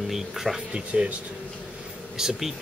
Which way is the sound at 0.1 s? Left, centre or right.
Centre.